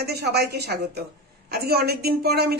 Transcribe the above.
আপনাদের সবাইকে স্বাগত। আজকে অনেকদিন পর আমি